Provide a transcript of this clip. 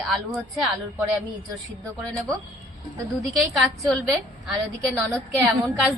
আলু হচ্ছে, আলুর পরে আমি এঁচোড় সিদ্ধ করে নেব। তো দুদিকেই কাজ চলবে। আর ওদিকে ননদকে এমন কাজ